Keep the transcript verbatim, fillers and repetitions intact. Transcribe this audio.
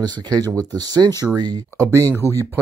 This occasion with the Sentry, a being who he